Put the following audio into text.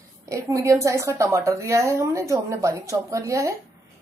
एक medium size का टमाटर लिया है हमने, जो हमने बारीक चॉप कर लिया है।